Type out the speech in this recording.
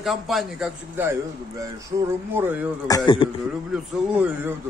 Компании, как всегда, ёпта, блядь, шуру-мура, ёпта, блядь, ёпта, люблю, целую, ёпта.